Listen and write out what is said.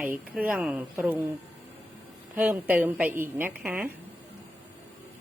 เครื่องปรุง เพิ่มเติมไปอีกนะคะ